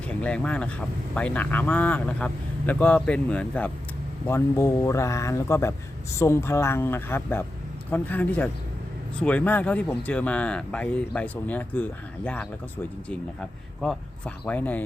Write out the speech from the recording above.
แข็งแรงมากนะครับ ใบหนามากนะครับ แล้วก็เป็นเหมือนกับบอนโบราณแล้วก็แบบทรงพลังนะครับ แบบค่อนข้างที่จะ สวยมากเท่าที่ผมเจอมาใบทรงนี้คือหายากแล้วก็สวยจริง ๆนะครับ ก็ฝากไว้ใน